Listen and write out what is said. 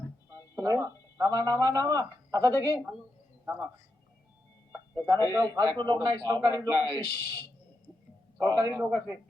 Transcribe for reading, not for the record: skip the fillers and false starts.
নামা নামা নামা। আচ্ছা দেখি। নামা। এখানে কেউ ফালতু লোক নাই, সরকারি লোক আছে, সরকারি লোক আছে।